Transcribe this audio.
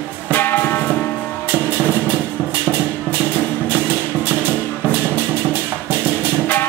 (no speech)